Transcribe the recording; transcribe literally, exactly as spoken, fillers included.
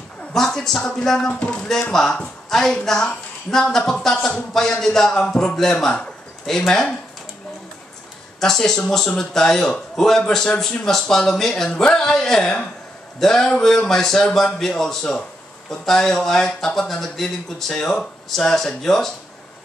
Bakit sa kabila ng problema ay na, na, napagtatagumpayan nila ang problema? Amen? Kasi sumusunod tayo. Whoever serves me must follow me, and where I am, there will my servant be also. Kung tayo ay tapat na naglilingkod sa iyo, sa, sa Diyos,